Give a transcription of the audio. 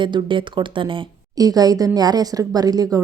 ದುಡ್ಡು ಎತ್ಕೊಡ್ತಾನೆ. ಈಗ ಇದನ್ನ ಯಾರ ಹೆಸ್ರಿಗೆ ಬರೀಲಿ?